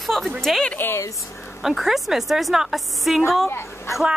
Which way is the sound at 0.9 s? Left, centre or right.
Left.